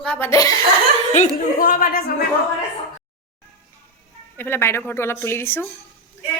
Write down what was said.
বাদে। নোহোৱা বাদে চবে। এইফালে বাইদেউৰ ঘৰটো অলপ তুলি দিছোঁ।